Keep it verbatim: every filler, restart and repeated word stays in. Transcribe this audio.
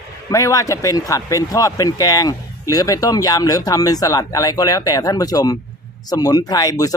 ไม่ว่าจะเป็นผัดเป็นทอดเป็นแกง หรือไปต้มยำหรือทำเป็นสลัดอะไรก็แล้วแต่ท่านผู้ชม สมุนไพรบุษ